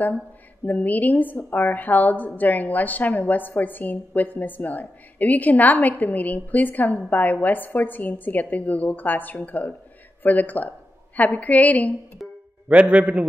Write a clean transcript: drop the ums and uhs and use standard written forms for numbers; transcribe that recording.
The meetings are held during lunchtime in West 14 with Miss Miller. If you cannot make the meeting, please come by West 14 to get the Google Classroom code for the club. Happy creating! Red Ribbon.